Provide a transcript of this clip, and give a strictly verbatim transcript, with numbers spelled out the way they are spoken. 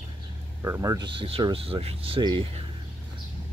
Or emergency services, I should say.